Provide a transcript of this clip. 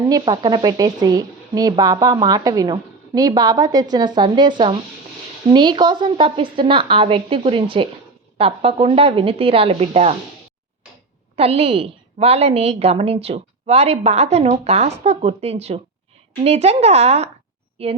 అన్నీ పక్కన పెట్టేసి నీ బాబా మాట విను. నీ బాబా తెచ్చిన సందేశం నీ కోసం తప్పిస్తున్న ఆ వ్యక్తి గురించే. తప్పకుండా వినితీరాలి బిడ్డ. తల్లి, వాళ్ళని గమనించు, వారి బాధను కాస్త గుర్తించు. నిజంగా.